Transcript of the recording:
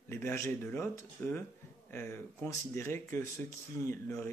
Les bergers de Lot, eux, considéraient que ce qui leur